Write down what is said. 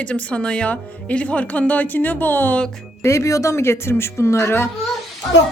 Sana ya. Elif arkandakine bak. Baby Yoda mı getirmiş bunları?